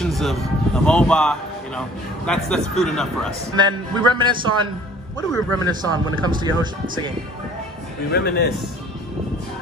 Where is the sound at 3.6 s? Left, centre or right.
Centre.